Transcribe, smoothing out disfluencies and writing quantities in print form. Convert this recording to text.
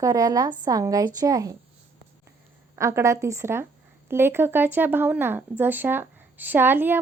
करायला सांगायचे आहे. आकडा तिसरा, लेखकाच्या भावना जशा शाल या.